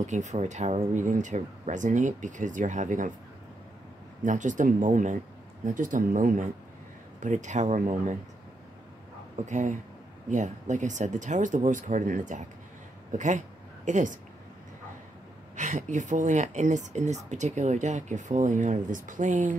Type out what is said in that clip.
Looking for a tarot reading to resonate because you're having a, not just a moment, but a tower moment. Okay? Yeah, like I said, the tower is the worst card in the deck. Okay? It is. You're falling out in this particular deck, you're falling out of this plane.